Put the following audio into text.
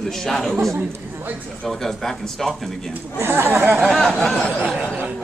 The shadows. I felt like I was back in Stockton again.